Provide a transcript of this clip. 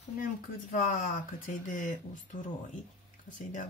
Punem câțiva căței de usturoi, ca să-i dea